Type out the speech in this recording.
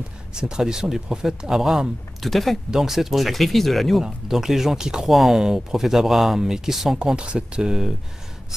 C'est une tradition du prophète Abraham. Tout à fait. Donc cette Sacrifice de l'agneau. Voilà. Donc les gens qui croient au prophète Abraham et qui sont contre cette